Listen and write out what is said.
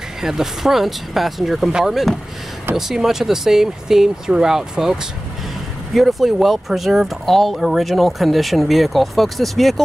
At the front passenger compartment, you'll see much of the same theme throughout, folks. Beautifully well preserved, all original condition vehicle. Folks, this vehicle